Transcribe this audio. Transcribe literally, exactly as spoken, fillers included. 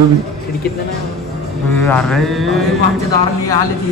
खिडकीतलं नाही. अरे. आमच्या दाराने आले.